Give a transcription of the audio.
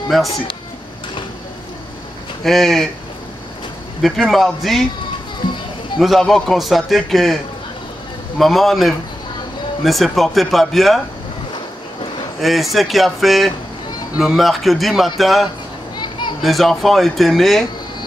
Merci. Et depuis mardi, nous avons constaté que maman ne se portait pas bien. Et ce qui a fait le mercredi matin, les enfants étaient nés.